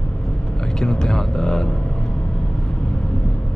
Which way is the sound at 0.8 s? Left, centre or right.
Centre.